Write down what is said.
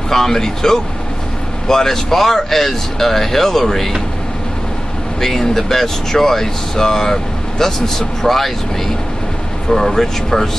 Comedy too. But as far as Hillary being the best choice, doesn't surprise me for a rich person.